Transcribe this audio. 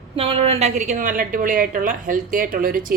നമ്മളിവിടെ ഉണ്ടാക്കിയിരിക്കുന്ന നല്ല അടിപൊളിയായിട്ടുള്ള ഹെൽത്തി ആയിട്ടുള്ളൊരു.